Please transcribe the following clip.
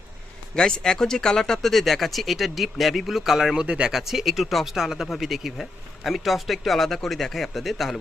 Guys, এখন যে কালারটা আপনাদের দেখাচ্ছি এটা deep navy blue কালারের মধ্যে দেখাচ্ছি। একটু টপসটা আলাদাভাবে দেখি ভাই, আমি টপসটা একটু আলাদা করে দেখাই আপনাদের, তাহলে।